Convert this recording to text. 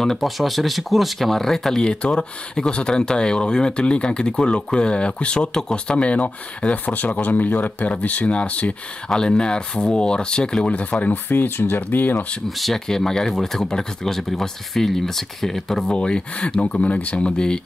Non ne posso essere sicuro, si chiama Retaliator e costa 30 euro. Vi metto il link anche di quello qui sotto, costa meno ed è forse la cosa migliore per avvicinarsi alle Nerf War, sia che le volete fare in ufficio, in giardino, sia che magari volete comprare queste cose per i vostri figli invece che per voi, non come noi che siamo dei